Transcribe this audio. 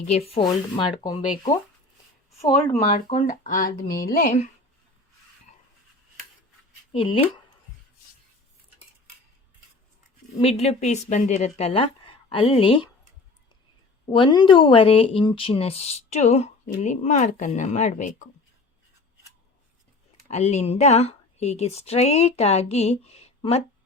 ಹೀಗೆ ಫೋಲ್ಡ್ ಮಾಡ್ಕೊಬೇಕು. ಫೋಲ್ಡ್ ಮಾಡ್ಕೊಂಡು ಆದಮೇಲೆ ಇಲ್ಲಿ ಮಿಡ್ಲು ಪೀಸ್ ಬಂದಿರುತ್ತಲ್ಲ, ಅಲ್ಲಿ 1.5 ಇಂಚಿನಷ್ಟು ಇಲ್ಲಿ ಮಾರ್ಕನ್ನು ಮಾಡಬೇಕು. ಅಲ್ಲಿಂದ ಹೀಗೆ ಸ್ಟ್ರೈಟಾಗಿ.